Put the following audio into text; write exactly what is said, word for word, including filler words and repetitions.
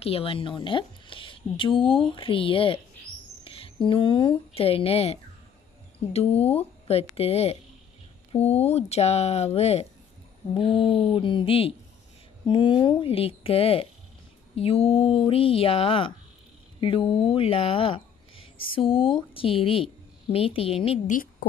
කියවන්න ඕන. ජූරිය, නූතන, දූපත, පූජාව, බූන්දි, මූලික, යූරියා, ලූලා, සූකිරි. මේ තියෙන්නේ දික්.